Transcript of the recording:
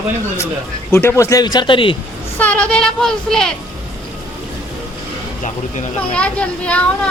कुठे पोचले विचार तरी. सरोदेला पोहोचले. जागृती नगर. भैया, जल्दी आओ ना.